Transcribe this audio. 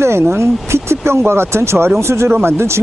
칠레에는 PT병과 같은 재활용 수지로 만든.